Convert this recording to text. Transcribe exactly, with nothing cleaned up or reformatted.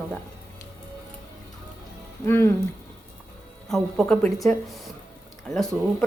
നോക്കാം. ആ ഉപ്പൊക്കെ പിടിച്ച് നല്ല സൂപ്പർ.